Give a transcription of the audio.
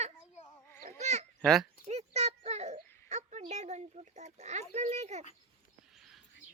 हा. नुसतं आपण ड्रॅगन फ्रूट खातो, आपण नाही खात.